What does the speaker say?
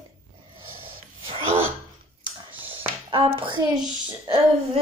Après, je